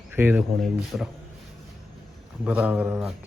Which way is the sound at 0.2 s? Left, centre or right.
Centre.